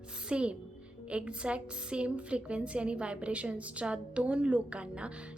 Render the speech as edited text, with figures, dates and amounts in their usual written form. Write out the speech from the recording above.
Same, exact same frequency आणि व्हायब्रेशन्सच्या दोन लोकांना.